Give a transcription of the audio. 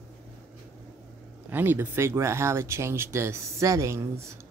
I need to figure out how to change the settings.